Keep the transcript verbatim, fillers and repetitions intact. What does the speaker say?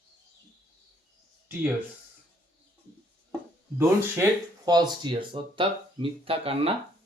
tears. Don't shed false tears, অর্থাৎ মিথ্যা কান্না।